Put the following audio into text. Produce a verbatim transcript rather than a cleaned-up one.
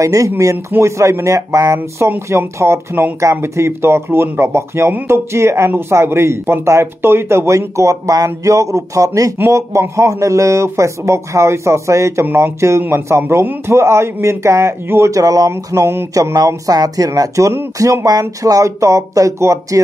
នេះមានក្មួយស្រីម្នាក់បានសុំខ្ញុំថតក្នុងកម្មវិធីផ្ទាល់ខ្លួនរបស់ខ្ញុំទុកជាអនុស្សាវរីយ៍ ប៉ុន្តែផ្ទុយទៅវិញគាត់បានយករូបថតនេះមកបង្ហោះនៅលើ Facebook ហើយសរសេរចំណងជើងមិនសមរម្យ ធ្វើឲ្យមានការយល់ច្រឡំក្នុងចំណោមសាធារណជន។ ខ្ញុំបានឆ្លើយតបទៅគាត់ជា